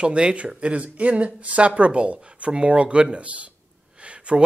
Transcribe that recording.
Nature. It is inseparable from moral goodness. For